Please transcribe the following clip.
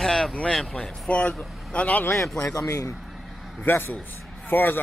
Have land plants. Far as, not land plants, I mean vessels. Far as